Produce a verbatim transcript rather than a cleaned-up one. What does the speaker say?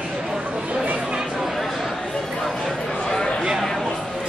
Yeah.